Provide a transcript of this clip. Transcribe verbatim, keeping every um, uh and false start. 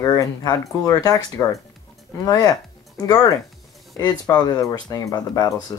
And had cooler attacks to guard. Oh yeah, guarding. It's probably the worst thing about the battle system.